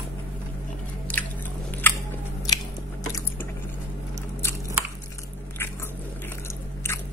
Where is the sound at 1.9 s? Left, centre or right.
Centre.